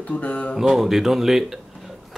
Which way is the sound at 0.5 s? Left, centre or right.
Centre.